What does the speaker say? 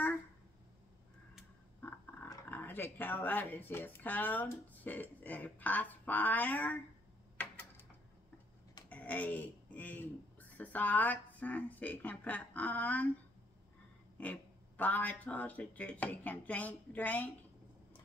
To cover up if she is cold, a pacifier, a socks she can put on, a bottle so she can drink.